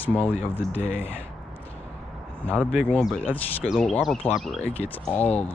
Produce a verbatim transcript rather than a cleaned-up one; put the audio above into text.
Smallie of the day. Not a big one, but that's just good. The whopper plopper, it gets all